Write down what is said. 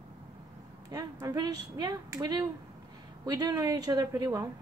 Yeah, I'm pretty sure. Yeah, we do. We do know each other pretty well.